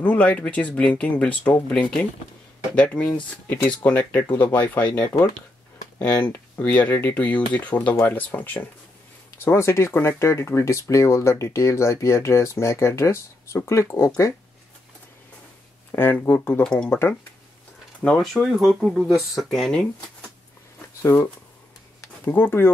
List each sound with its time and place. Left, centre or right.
0.0 s speech: centre
6.6 s speech: left
15.9 s speech: left
16.6 s speech: centre
18.2 s speech: centre
21.0 s speech: left